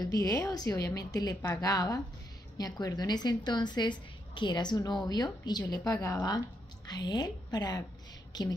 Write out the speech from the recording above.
Videos y obviamente le pagaba. Me acuerdo en ese entonces que era su novio y yo le pagaba a él para que me